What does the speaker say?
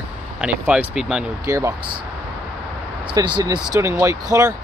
and a 5-speed manual gearbox. It's finished in this stunning white colour.